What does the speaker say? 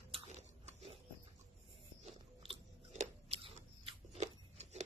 (no speech)